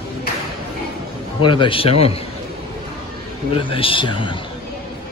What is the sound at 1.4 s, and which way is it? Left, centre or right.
Speech, centre.